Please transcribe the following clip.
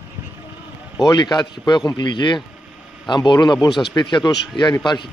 Όλοι οι κάτοικοι που έχουν πληγεί, αν μπορούν να μπουν στα σπίτια τους ή αν υπάρχει.